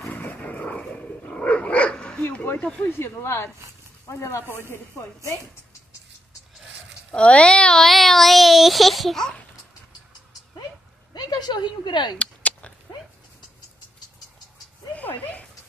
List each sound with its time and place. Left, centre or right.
0.1 s dog: left
2.6 s speech: centre
2.9 s speech: left
7.2 s speech: centre
11.1 s speech: left
12.2 s a sound: centre
15.0 s a sound: centre